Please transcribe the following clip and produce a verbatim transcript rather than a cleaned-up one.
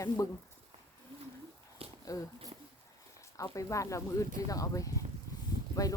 มันบึง เออ เอาไปบ้านเรามืออื่นที่ต้องเอาไป ไว้โรง